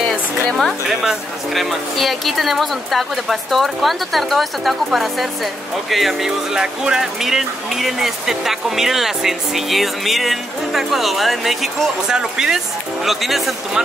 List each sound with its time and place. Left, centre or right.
0.5 s speech: centre